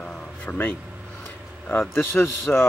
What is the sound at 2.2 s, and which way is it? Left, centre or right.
Speech, centre.